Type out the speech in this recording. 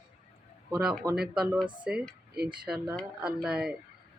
ওরা অনেক ভালো আছে ইনশাল্লাহ। আল্লাহ।